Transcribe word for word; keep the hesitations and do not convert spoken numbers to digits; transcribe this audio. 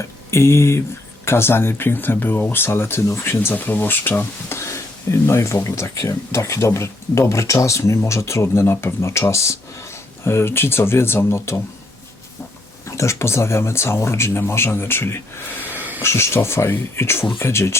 I kazanie piękne było u Saletynów księdza proboszcza. No i w ogóle takie, taki dobry, dobry czas, mimo że trudny na pewno czas. Ci, co wiedzą, no to też pozdrawiamy całą rodzinę Marzeny, czyli Krzysztofa i, i czwórkę dzieci.